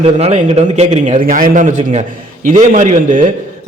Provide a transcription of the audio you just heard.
அப்படின்றதுனால எங்கிட்ட வந்து கேட்குறீங்க, அது நியாயம்தான் வச்சுக்கோங்க. இதே மாதிரி வந்து